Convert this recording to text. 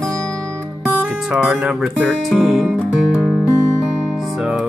Guitar number 13. So